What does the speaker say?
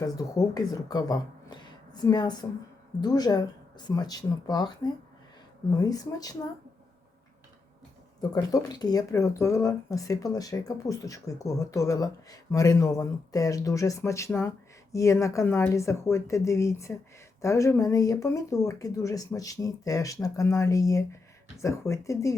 З духовки з рукава з м'ясом. Дуже смачно пахне, ну і смачна. До картопельки я приготувала, насипала ще й капусточку, яку готувала мариновану. Теж дуже смачна. Є на каналі, заходьте, дивіться. Також в мене є помідорки дуже смачні, теж на каналі є. Заходьте, дивіться.